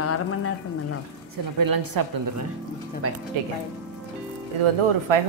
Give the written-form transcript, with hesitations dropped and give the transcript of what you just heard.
அரை மணி நேரத்துக்கு மேலே. சரி, நான் போய் லஞ்ச் சாப்பிட்டு வந்துடுறேன். Bye, take care. இது வந்து ஒரு 5.